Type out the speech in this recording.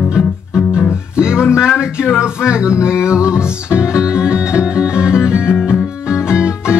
Even manicure her fingernails.